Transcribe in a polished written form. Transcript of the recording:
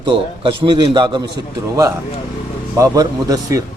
ಕಾಶ್ಮೀರದಿಂದ ಆಗಮಿಸುತ್ತಿರುವ ಬಾಬರ್ ಮುದಸ್ಸಿರ್.